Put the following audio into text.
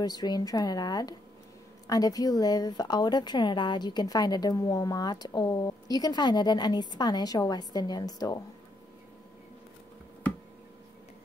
Grocery in Trinidad. And if you live out of Trinidad, you can find it in Walmart, or you can find it in any Spanish or West Indian store.